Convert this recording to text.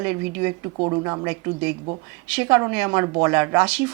Video একটু করুন, আমরা একটু দেখব। সে কারণে আমার বলার রাশি।